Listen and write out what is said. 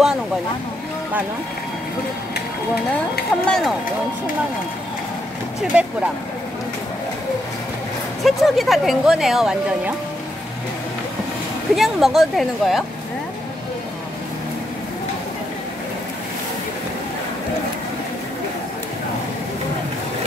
뭐 하는 거냐? 10,000원? 이거는 3만원, 이건 7만원. 700g. 세척이 다 된 거네요, 완전히요. 그냥 먹어도 되는 거예요? 네.